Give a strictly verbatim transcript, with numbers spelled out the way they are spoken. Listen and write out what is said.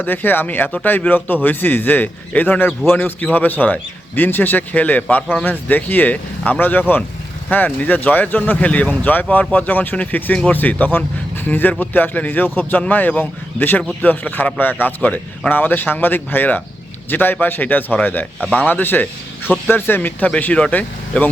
দেখে আমি এতটাই বিরক্ত হয়েছি যে এই ধরনের ভুয়া নিউজ কীভাবে ছড়ায়। দিন শেষে খেলে পারফরমেন্স দেখিয়ে আমরা যখন হ্যাঁ নিজের জয়ের জন্য খেলি এবং জয় পাওয়ার পর যখন শুনি ফিক্সিং করছি, তখন নিজের প্রতি আসলে নিজেও খুব জন্মায় এবং দেশের প্রতি আসলে খারাপ লাগা কাজ করে। কারণ আমাদের সাংবাদিক ভাইয়েরা যেটাই পায় সেটাই ছড়ায় দেয়। আর বাংলাদেশে সত্যের চেয়ে মিথ্যা বেশি রটে এবং।